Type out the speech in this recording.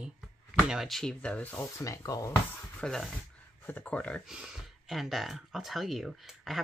You know, achieve those ultimate goals for the quarter. And I'll tell you, I have